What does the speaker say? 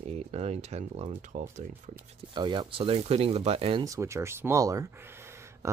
8, 9, 10, 11, 12, 13, 14, 15. Oh, yep. So they're including the butt ends, which are smaller.